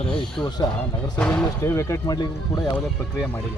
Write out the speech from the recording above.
ಇಷ್ಟು ವರ್ಷ ನಗರಸಭೆಯಿಂದ stay vacate ಮಾಡಲಿಕ್ಕೂ ಕೂಡ ಯಾವುದೇ ಪ್ರಕ್ರಿಯೆ ಮಾಡಿಲ್ಲ.